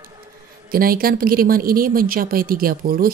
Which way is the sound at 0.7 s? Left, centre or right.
Right.